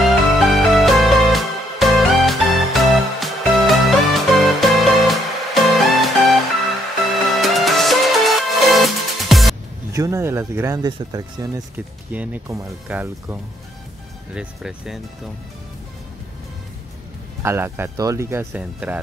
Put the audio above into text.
Y una de las grandes atracciones que tiene Comalcalco, les presento a la Católica Central.